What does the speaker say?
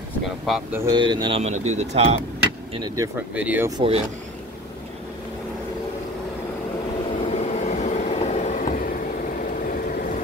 Just gonna pop the hood and then I'm gonna do the top in a different video for you.